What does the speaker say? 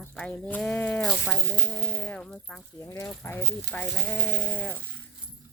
ไปแล้วไปแล้วไม่ฟังเสียงแล้วไปรีบไปแล้ว